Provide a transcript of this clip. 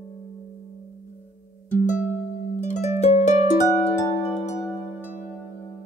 (no speech)